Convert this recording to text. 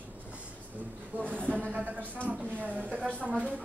Була представника така ж сама думка.